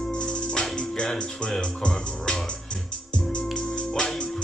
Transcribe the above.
Why you got a 12-car garage? Why you